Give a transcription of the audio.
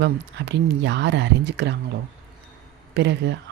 அப்படின்னு யார் அறிஞ்சுக்கிறாங்களோ பிறகு.